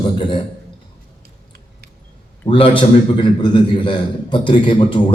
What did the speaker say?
உள்ளாட்சி அமைப்புகளின் பிரதிநிதிகளை, பத்திரிகை மற்றும்